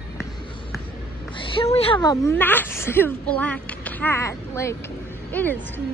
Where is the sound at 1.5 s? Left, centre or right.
Left; by 5.8 s centre.